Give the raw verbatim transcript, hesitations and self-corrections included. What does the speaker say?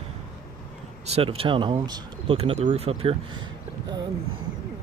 Set of townhomes. Looking at the roof up here. Um,